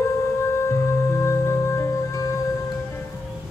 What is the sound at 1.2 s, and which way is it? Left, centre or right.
Music, left.